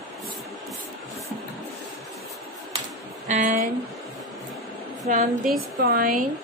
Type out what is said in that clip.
And from this point